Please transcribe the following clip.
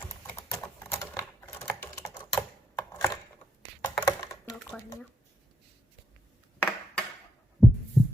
거든요.